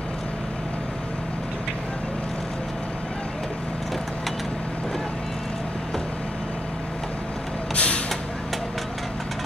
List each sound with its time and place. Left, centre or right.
7.7 s vehicle: left